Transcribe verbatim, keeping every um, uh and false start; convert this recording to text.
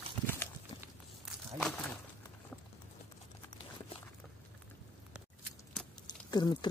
तर मित्र.